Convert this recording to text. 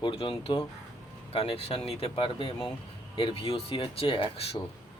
পর্যন্ত কানেকশান নিতে পারবে এবং এর ভিওসি হচ্ছে 100।